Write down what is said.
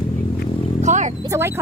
Car. It's a white car.